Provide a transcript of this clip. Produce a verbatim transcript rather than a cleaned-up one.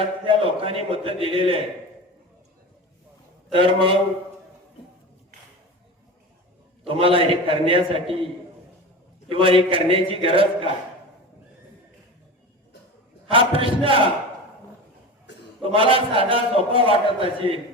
लोकांनी मत दिलेले आहे, तर मग तुम्हाला हे करण्यासाठी किंवा हे करण्याची गरज का? हा प्रश्न तुम्हाला साधा सोपा वाटत असेल.